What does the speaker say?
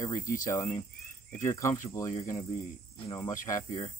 Every detail. I mean, if you're comfortable, you're going to be, much happier.